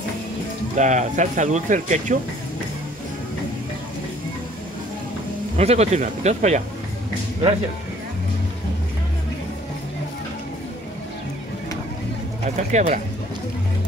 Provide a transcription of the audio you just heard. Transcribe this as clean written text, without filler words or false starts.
La salsa dulce, el ketchup. Vamos a continuar, vamos para allá. Gracias. Acá qué habrá.